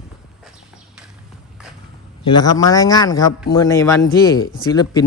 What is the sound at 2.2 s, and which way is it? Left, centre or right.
A man's voice, centre.